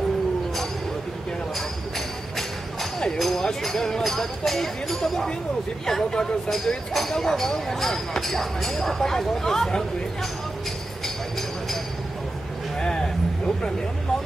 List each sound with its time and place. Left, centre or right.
2.0 s music: centre
3.4 s speech: centre
12.7 s a sound: centre